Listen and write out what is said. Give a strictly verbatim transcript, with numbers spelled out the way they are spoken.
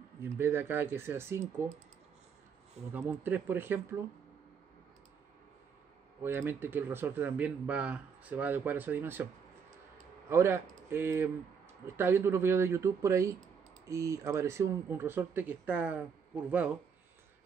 Y en vez de acá que sea cinco, colocamos un tres, por ejemplo. Obviamente que el resorte también va, se va a adecuar a esa dimensión. Ahora, eh, estaba viendo unos videos de YouTube por ahí y apareció un, un resorte que está curvado.